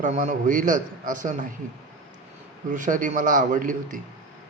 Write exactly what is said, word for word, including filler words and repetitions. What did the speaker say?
होईलच असं नाही. वृषाली मला आवडली होती.